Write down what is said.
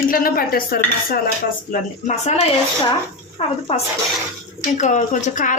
ఇంట్లోనే పట్టేస్తారు మసాలా పసుపులన్నీ. మసాలా వేస్తా, కాకపోతే పసుపు ఇంకా కొంచెం కారం.